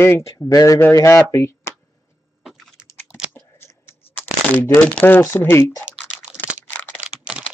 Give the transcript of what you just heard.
Ink. Very, very happy. We did pull some heat.